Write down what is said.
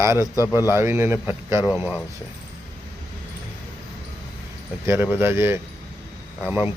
આ રસ્તા પર લાવીને એને ફટકારવામાં આવશે. અત્યારે બધા જે આમ આમ.